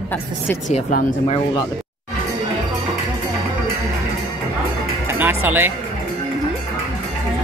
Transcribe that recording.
That's the city of London where all like the... Is that nice, Ollie? Mm-hmm.